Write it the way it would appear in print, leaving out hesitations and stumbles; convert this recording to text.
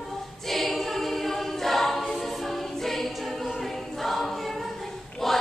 Ding dong, ding dong, ding dong, caroling.